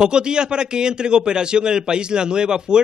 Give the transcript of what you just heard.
Pocos días para que entre en operación en el país la nueva Fuerza.